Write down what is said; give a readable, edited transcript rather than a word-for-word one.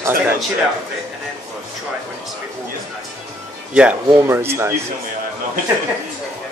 Okay. Chill out a bit and then try it when it's a bit warmer. It's nice. Yeah, warmer is nice. You tell me, I have no idea.